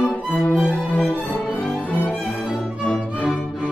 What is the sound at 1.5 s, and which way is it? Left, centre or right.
Violin, left.